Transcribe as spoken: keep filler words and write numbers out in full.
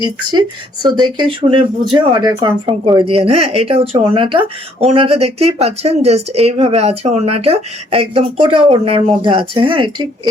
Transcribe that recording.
দিচ্ছি। সো দেখে শুনে বুঝে অর্ডার কনফার্ম করে দিয়েন। হ্যাঁ, এটা হচ্ছে ওড়নাটা। ওড়নাটা দেখতেই পাচ্ছেন, জাস্ট এইভাবে আছে ওড়নাটা, একদম কোটা ওড়নার মধ্যে আছে। হ্যাঁ, ঠিক।